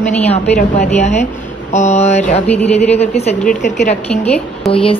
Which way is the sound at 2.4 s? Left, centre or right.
Centre.